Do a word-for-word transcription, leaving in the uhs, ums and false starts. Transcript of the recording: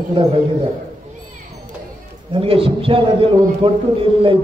ಕೂಡ ಬೆಳೆದಿದ್ದಾರೆ. ನನಗೆ ಶಿಂಷಾ ನದಿಯಲ್ಲಿ ಒಂದು ತೊಟ್ಟು ನೀರಿಲ್ಲ.